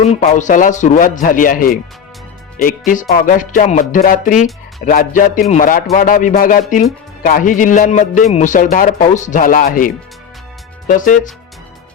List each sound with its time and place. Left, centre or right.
0.0 s a man's voice: left